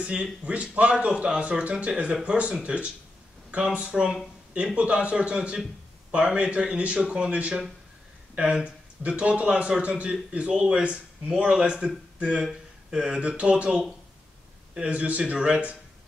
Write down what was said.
See which part of the uncertainty as a percentage comes from input uncertainty, parameter initial condition, and the total uncertainty is always more or less the total, as you see the red.